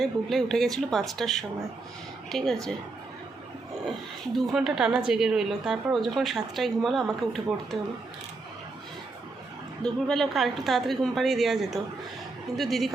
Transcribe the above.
বুবলাই উঠে গেছিলো 5টার সময়, ঠিক আছে, 2 ঘন্টা টানা জেগে রইলো। তারপর ও যখন 7টায় ঘুমালো, আমাকে উঠে পড়তে হলো। দুপুরবেলা ওকে আরেকটু তাড়াতাড়ি ঘুম পাড়িয়ে দেওয়া যেত, কিন্তু দিদি।